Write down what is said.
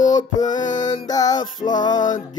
Open the floodgates.